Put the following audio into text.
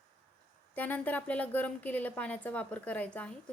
त्यानंतर आपल्याला गरम केलेल्या पाण्याचा वापर करायचा आहे.